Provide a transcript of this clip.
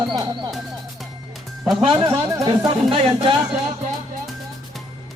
भगवान बिरसा मुंडा यांच्या.